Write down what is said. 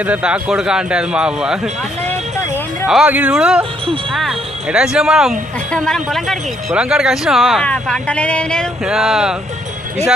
తా కొడుకా అంటే అది మా అవ్వ. అవ్వ, గిడి చూడు. ఎటు వచ్చినాం మనం? మనం పొలం కాడికి. పొలం కాడికి వచ్చినావా? పంట లేదు, ఏం లేదు. ఈసారి.